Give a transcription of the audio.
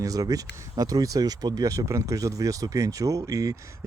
Zrobić. Na trójce już podbija się prędkość do 25 i